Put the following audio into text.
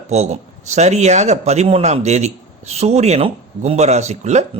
போகும். சரியாக 13ஆம் தேதி சூரியனும் கும்பராசிக்குள்ள